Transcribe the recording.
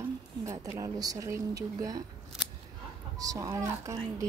Nggak terlalu sering juga, soalnya kan di